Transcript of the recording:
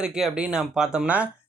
இருக்குது அப்படின்னு நம்ம பார்த்தோம்னா.